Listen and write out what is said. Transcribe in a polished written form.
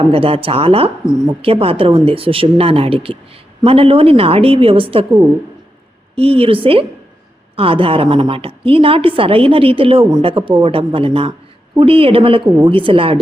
కదా, చాలా ముఖ్య పాత్ర ఉంది సుషుమ్నా నాడికి. మనలోని నాడీ వ్యవస్థకు ఈ ఇరుసే ఆధారం అన్నమాట. ఈనాటి సరైన రీతిలో ఉండకపోవడం వలన కుడి ఎడమలకు.